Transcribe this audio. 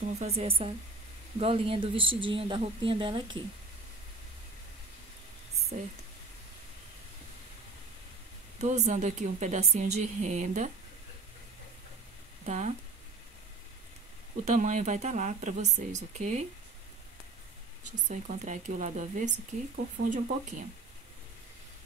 Vou fazer essa golinha do vestidinho, da roupinha dela aqui. Certo? Tô usando aqui um pedacinho de renda, tá? O tamanho vai tá lá pra vocês, ok? Deixa eu só encontrar aqui o lado avesso aqui, confunde um pouquinho.